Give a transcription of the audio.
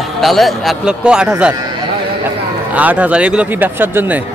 তাহলে 1,08,000। 8,000। এগুলো কি ব্যবসার জন্যে?